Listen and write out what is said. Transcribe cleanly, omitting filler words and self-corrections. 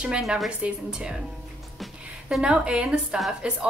Instrument never stays in tune. The note A in the staff is